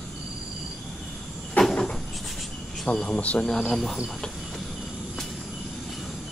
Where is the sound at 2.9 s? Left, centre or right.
Left.